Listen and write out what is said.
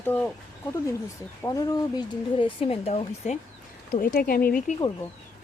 তো কতদিন হয়েছে, 15-20 দিন ধরে সিমেন্ট দেওয়া হয়েছে। তো এটাকে আমি বিক্রি করব।